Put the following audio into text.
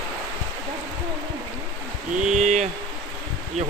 І.